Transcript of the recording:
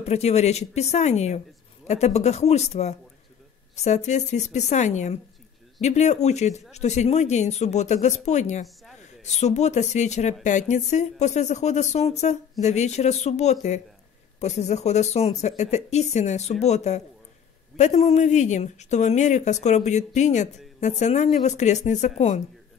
Противоречит Писанию. Это богохульство в соответствии с Писанием. Библия учит, что седьмой день – суббота Господня. Суббота с вечера пятницы после захода солнца до вечера субботы после захода солнца – это истинная суббота. Поэтому мы видим, что в Америке скоро будет принят национальный воскресный закон.